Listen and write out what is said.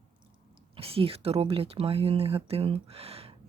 Всі, хто роблять магію негативну.